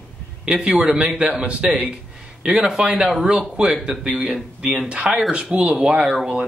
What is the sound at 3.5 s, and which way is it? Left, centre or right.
Speech, right.